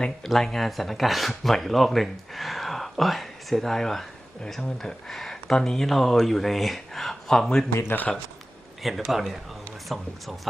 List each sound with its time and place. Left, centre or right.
0.2 s speech: centre
7.7 s speech: left
8.8 s speech: centre